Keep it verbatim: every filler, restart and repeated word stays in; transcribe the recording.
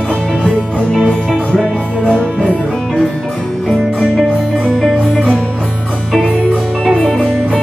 Picnic, regular.